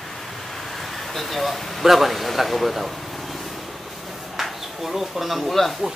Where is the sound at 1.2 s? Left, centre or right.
Centre.